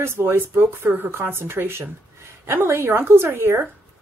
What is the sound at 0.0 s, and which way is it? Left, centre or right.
Speech, right.